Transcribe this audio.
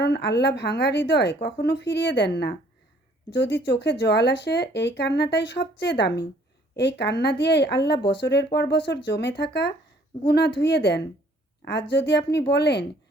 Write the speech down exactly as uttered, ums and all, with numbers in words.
কারণ আল্লাহ ভাঙা হৃদয় কখনো ফিরিয়ে দেন না। যদি চোখে জল আসে, এই কান্নাটাই সবচেয়ে দামি। এই কান্না দিয়েই আল্লাহ বছরের পর বছর জমে থাকা গুনাহ ধুয়ে দেন। আজ যদি আপনি বলেন।